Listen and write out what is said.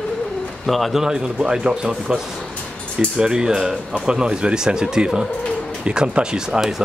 Now, I don't know how you're going to put eye drops now because it's very, of course now it's very sensitive. Huh? You can't touch his eyes.